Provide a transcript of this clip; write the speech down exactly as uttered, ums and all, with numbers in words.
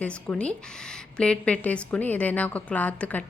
వేసుకుని ప్లేట్ పెట్టేసుకుని ఏదైనా ఒక క్లాత్ కట్.